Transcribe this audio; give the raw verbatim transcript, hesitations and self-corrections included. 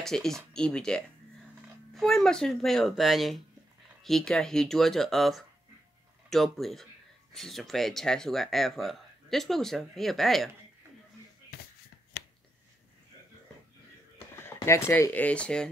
Next is Evil Dead. Pretty much the player Bunny. Hika, he daughter of Dobrev. This is a fantastic one ever. This book is a real better. Next is here.